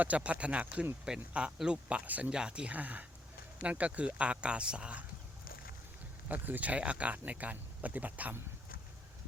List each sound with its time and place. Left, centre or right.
0.0 s speech: right
2.0 s speech: right
2.3 s speech: centre
6.2 s speech: right